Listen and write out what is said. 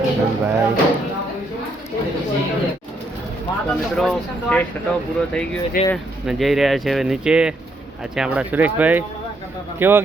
ભાઈ. તો મિત્રો, ટેસ્ટ હતો પૂરો થઈ ગયો છે અને જઈ રહ્યા છે હવે નીચે. આ છે આપણા સુરેશભાઈ. કેવો?